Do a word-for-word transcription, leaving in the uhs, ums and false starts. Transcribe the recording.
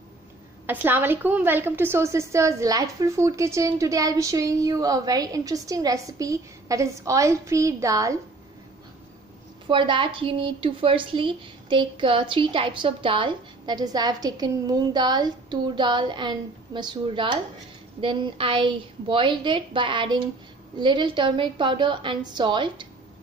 Assalamu alaikum, welcome to Soul Sisters Delightful Food Kitchen. Today I'll be showing you a very interesting recipe, that is oil-free dal. For that you need to firstly take uh, three types of dal, that is I have taken moong dal, tur dal and masoor dal. Then I boiled it by adding little turmeric powder and salt.